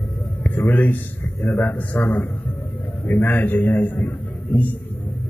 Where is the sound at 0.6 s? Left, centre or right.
Left.